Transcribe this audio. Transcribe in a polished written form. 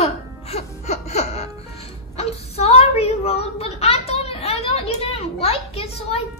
I'm sorry, Rose, but I thought you didn't like it, so I